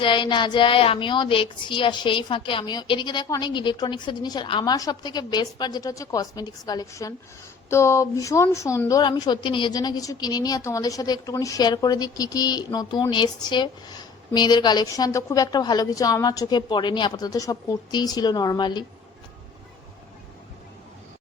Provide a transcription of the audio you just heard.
যায় না যায় আমিও দেখছি, আর সেই ফাঁকে আমিও এদিকে দেখো অনেক ইলেকট্রনিক্সের জিনিস। আর আমার সব থেকে বেস্ট পার্ট যেটা হচ্ছে কসমেটিক্স কালেকশন, তো ভীষণ সুন্দর। আমি সত্যি নিজের জন্য কিছু কিনিনি, আর তোমাদের সাথে একটুখানি শেয়ার করে দিই কী কী নতুন এসছে মেয়েদের কালেকশন। তো খুব একটা ভালো কিছু আমার চোখে পড়েনি আপাতত, সব কুর্তিই ছিল নর্মালি।